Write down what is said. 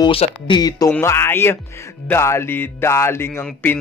At dito nga ay dali-daling ang.